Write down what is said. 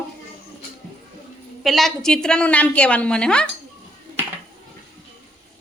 પેલા ચિત્રનું નામ કહેવાનું મને, હા.